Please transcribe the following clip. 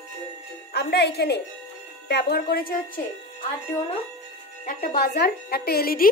আমরা এখানে ব্যবহার করেছি হচ্ছে আরডুইনো, একটা বাজার, একটা এলইডি।